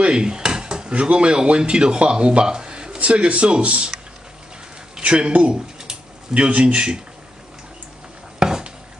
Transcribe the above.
对，如果没有问题的话，我把这个 sauce 全部丢进去。